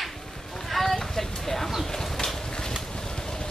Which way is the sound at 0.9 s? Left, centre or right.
Centre.